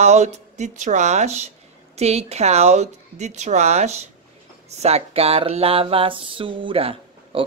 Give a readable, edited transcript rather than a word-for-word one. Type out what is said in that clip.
Out the trash, take out the trash, sacar la basura.